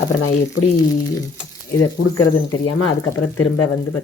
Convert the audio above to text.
அப்புறம் நான் எப்படி இதை கொடுக்கறதுன்னு தெரியாமல் அதுக்கப்புறம் திரும்ப வந்து.